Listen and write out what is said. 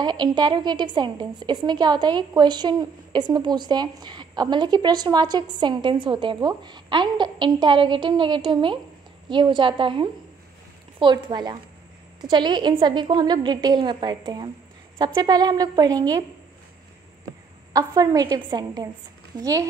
है interrogative sentence. इसमें क्या होता है, ये क्वेश्चन इसमें पूछते हैं, मतलब कि प्रश्नवाचक सेंटेंस होते हैं वो। And interrogative negative में ये हो जाता है फोर्थ वाला। तो चलिए इन सभी को हम लोग डिटेल में पढ़ते हैं। सबसे पहले हम लोग पढ़ेंगे अफर्मेटिव सेंटेंस। ये।